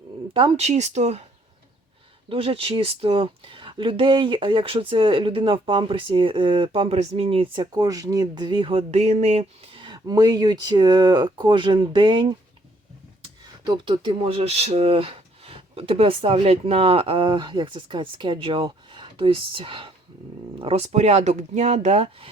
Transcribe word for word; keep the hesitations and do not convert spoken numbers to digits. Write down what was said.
Там чисто, дуже чисто. Людей, якщо це людина в памперсі, е, памперс змінюється кожні дві години, миють е, кожен день. Тобто ти можеш, е, тебе ставлять на, е, як це сказати, schedule, тобто м, розпорядок дня, да?